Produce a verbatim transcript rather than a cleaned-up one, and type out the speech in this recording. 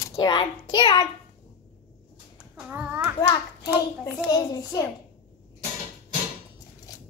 Kieran, Kieran. Rock, paper, scissors, shoot.